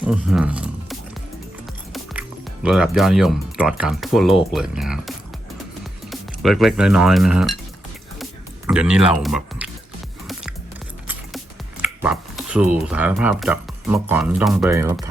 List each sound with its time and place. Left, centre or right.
0.0 s a sound: centre
2.6 s speech: centre
8.2 s music: centre
11.8 s speech: centre